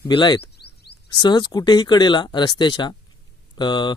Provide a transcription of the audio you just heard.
बिलायत सहज कुठेही कडेला रस्त्याच्या.